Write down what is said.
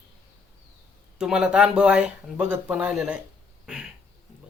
तुम्हाला तर अनुभव आहे आणि बघत पण आलेला आहे.